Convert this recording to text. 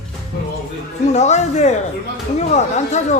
중 나가야 돼. 동혁아, 난타죠.